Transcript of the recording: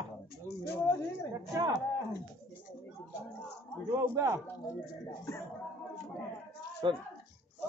जो होगा।